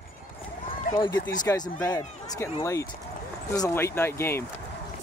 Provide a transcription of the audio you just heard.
Probably get these guys in bed. It's getting late. This is a late night game.